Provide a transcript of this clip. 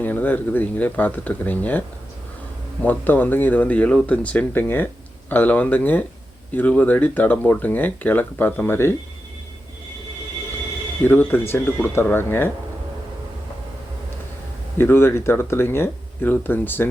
தான் இருக்குது, நீங்களே பார்த்துட்ருக்குறீங்க. மொத்தம் வந்துங்க இது வந்து 75 சென்ட்டுங்க. அதில் வந்துங்க 20 அடி தடம் போட்டுங்க கிழக்கு பார்த்த மாதிரி 25 சென்ட் கொடுத்துட்றாங்க. 20 அடி தடத்துலைங்க 25 சென்ட்.